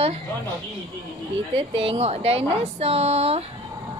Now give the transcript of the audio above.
Kita tengok dinosaur.